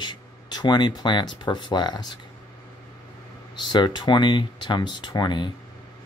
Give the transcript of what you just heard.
20 plants per flask. So 20 times 20.